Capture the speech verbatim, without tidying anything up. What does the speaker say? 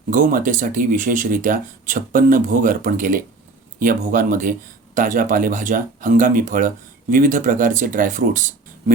गौमातेसाठी विशेषरित्या छप्पन्न भोग अर्पण केले. या भोगांमध्ये ताज्या पालेभाज्या, हंगामी फळं, विविध प्रकारचे ड्रायफ्रूट्स.